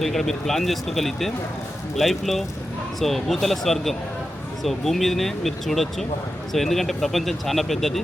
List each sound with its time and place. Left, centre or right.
0.0 s speech: centre